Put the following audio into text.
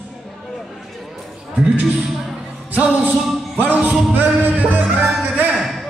1300. Sağ olsun, var olsun böyle dede, böyle dede.